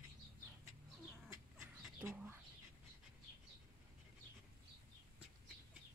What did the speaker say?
ตัว